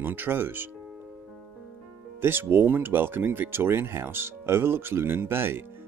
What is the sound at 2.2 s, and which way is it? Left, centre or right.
Speech, right.